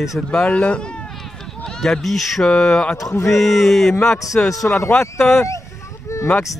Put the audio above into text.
Cette balle, Gabiche a trouvé Max sur la droite. Max